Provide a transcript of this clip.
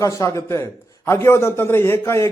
ಅವಕಾಶ ಆಗುತ್ತೆ. ಅಗೆಯೋದಂತಂದ್ರೆ ಏಕಾಏಕಿ.